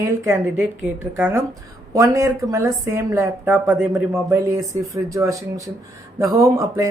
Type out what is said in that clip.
மேல் கேண்டிடேட் கேட்டிருக்காங்க. ஒன் இயர்க்கு மேலே சேம் லேப்டாப், அதே மாதிரி mobile, AC, fridge, washing machine, இந்த ஹோம்.